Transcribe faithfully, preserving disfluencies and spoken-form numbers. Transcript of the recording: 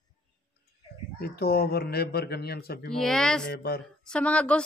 Ito our neighbor, ganyan sabi mo, Yes. our neighbor. Sa mga gusto.